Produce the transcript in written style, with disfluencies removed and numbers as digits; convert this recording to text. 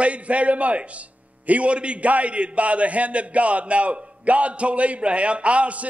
Prayed very much. He wanted to be guided by the hand of God. Now, God told Abraham, I'll send